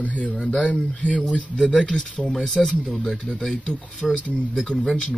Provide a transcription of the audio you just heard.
Here, and I'm here with the decklist for my Seismitoad deck that I took first in the convention